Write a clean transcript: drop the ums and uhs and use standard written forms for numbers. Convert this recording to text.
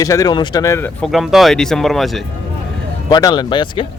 শাদীর অনুষ্ঠানের প্রোগ্রাম তো এই ডিসেম্বর মাসে। কয়টা আনলেন ভাই আজকে?